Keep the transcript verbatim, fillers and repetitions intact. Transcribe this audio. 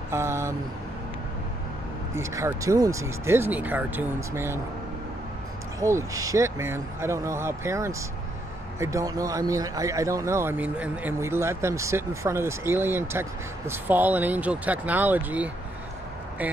Um, these cartoons, these Disney cartoons, man. Holy shit, man. I don't know how parents, I don't know. I mean, I, I don't know. I mean, and, and we let them sit in front of this alien tech, this fallen angel technology.